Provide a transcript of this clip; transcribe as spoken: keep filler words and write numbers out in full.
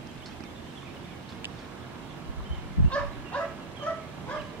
(no speech)